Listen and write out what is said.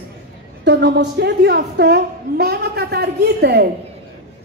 Το νομοσχέδιο αυτό μόνο καταργείται.